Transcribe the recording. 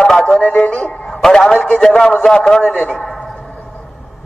बातों ने ले ली और अमल की जगह मुज़ाकरों ने ले ली।